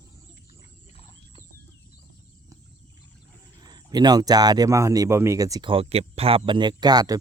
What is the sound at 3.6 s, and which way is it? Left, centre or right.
Speech, centre.